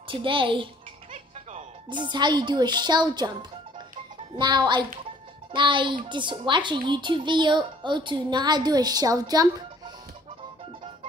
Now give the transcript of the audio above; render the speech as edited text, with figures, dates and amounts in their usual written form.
Today, this is how you do a shell jump. Now I just watch a YouTube video to know how to do a shell jump.